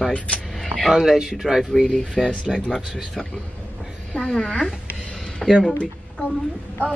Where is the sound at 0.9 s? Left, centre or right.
Centre.